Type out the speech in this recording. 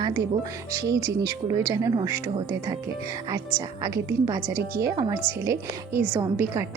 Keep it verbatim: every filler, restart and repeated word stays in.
দেবো সেই জিনিসগুলোই যেন নষ্ট হতে থাকে। আচ্ছা, আগের দিন বাজারে গিয়ে আমার ছেলে এই জম্বি কার্ডটা।